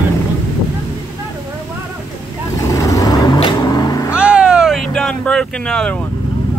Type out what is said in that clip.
Oh, he done broke another one.